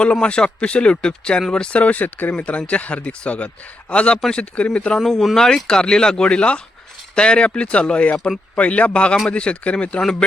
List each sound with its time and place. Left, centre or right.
0.0 s speech: left
4.9 s speech: centre
5.6 s speech: centre
10.0 s speech: centre